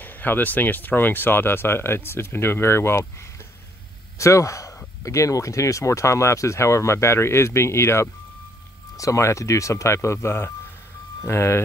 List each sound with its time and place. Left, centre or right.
0.0 s speech: left